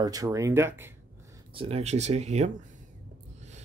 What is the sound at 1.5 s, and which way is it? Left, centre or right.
Speech, right.